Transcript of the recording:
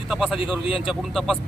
तपास अधिकारी होते यांच्याकडून तपास.